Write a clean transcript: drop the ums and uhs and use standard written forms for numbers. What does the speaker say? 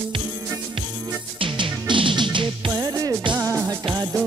ये पर्दा हटा दो।